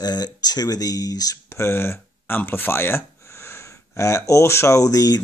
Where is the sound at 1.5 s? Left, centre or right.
Left.